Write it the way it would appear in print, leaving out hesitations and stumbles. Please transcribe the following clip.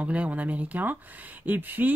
Anglais ou en américain. Et puis,